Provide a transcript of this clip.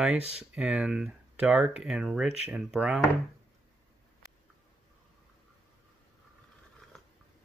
Nice and dark and rich and brown.